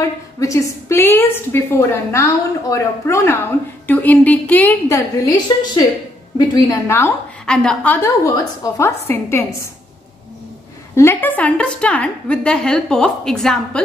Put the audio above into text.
Which is placed before a noun or a pronoun to indicate the relationship between a noun and the other words of a sentence. Let us understand with the help of example.